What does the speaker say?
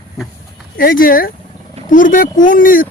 এই যে পূর্বে কোন